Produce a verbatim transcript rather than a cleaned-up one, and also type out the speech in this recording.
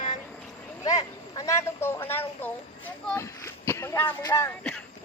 แม่หันหน้าตรงๆหันหน้าตรงๆมึงทางมึงทาง.